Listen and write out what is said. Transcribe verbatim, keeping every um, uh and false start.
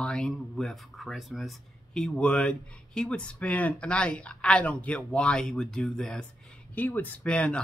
With Christmas. He would. He would spend, and I, I don't get why he would do this. He would spend